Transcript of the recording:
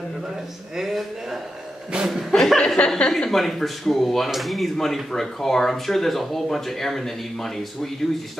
Device and So you need money for school. I know he needs money for a car. I'm sure there's a whole bunch of airmen that need money. So what you do is you